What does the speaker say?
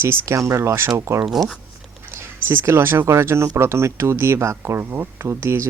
6কে আমরা লসাগু করব। 6কে লসাগু করার জন্য প্রথমে 2 দিয়ে ভাগ করব। 2 দিয়ে।